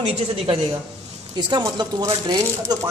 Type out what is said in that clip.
नीचे से दिखाई देगा। इसका मतलब तुम्हारा ड्रेन का जो पानी।